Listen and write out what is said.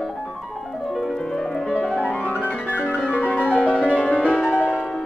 (no speech)